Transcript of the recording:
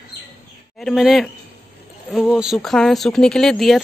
पैर मैंने वो सूखने के लिए दिया।